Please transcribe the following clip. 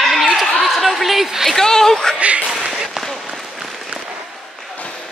Ben benieuwd of we dit gaan overleven. Ik ook!